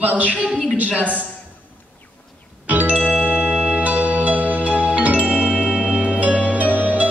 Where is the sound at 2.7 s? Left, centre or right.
Right.